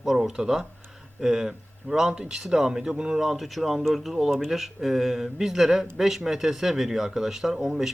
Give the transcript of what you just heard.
Var ortada. Round 2'si devam ediyor. Bunun round 3'ü, round 4'ü olabilir. Bizlere 5 MTS veriyor arkadaşlar. 15.